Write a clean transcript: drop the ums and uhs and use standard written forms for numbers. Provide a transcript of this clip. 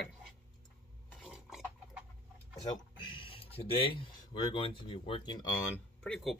So today we're going to be working on a pretty cool